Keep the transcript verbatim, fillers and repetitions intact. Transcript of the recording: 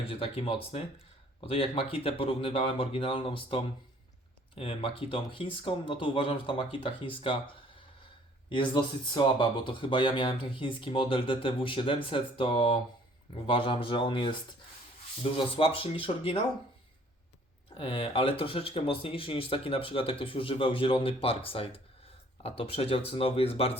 Będzie taki mocny. Bo tak jak Makitę porównywałem oryginalną z tą y, Makitą chińską, no to uważam, że ta Makita chińska jest dosyć słaba, bo to chyba ja miałem ten chiński model D T W siedemset, to uważam, że on jest dużo słabszy niż oryginał, y, ale troszeczkę mocniejszy niż taki na przykład jak ktoś używał zielony Parkside, a to przedział cenowy jest bardzo